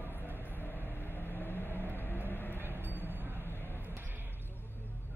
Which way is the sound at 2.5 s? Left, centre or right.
Right.